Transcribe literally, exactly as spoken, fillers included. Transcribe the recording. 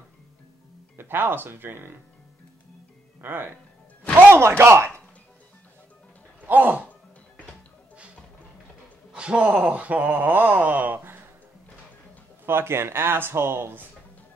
The Palace of Dreaming. Alright. Oh my god! Oh! Oh, oh, oh. Fucking assholes.